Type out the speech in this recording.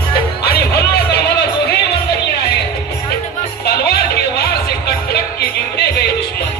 आणि म्हणूनच आम्हाला दोघेही वंदनीय आहे. तलवार के वार से कट कट के गिरते गए दुश्मन.